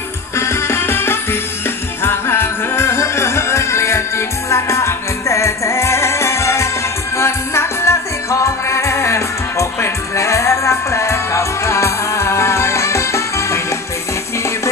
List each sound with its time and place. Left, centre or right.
0.4 s music: left